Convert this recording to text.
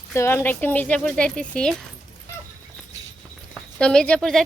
তো আমরা একটু মির্জাপুর যাইতেছি। তো মির্জাপুর।